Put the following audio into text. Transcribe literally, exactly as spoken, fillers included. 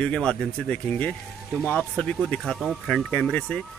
के माध्यम से देखेंगे। तो मैं आप सभी को दिखाता हूँ फ्रंट कैमरे से।